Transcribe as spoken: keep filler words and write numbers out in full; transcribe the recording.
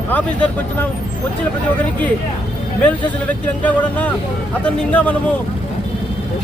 Office దగ్గరకు వచ్చిన వచ్చిన ప్రతి ఒక్కరికి మేలు చేసిన వ్యక్తి వెంకటగౌడన్న. అతన్ని ఇంకా మనము.